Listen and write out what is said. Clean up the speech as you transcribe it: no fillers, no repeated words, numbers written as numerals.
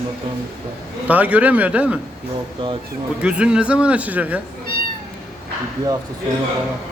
Bakalım usta. Daha göremiyor değil mi? Yok, daha açılmadı. Bu gözünü ne zaman açacak ya? Bir hafta sonra falan.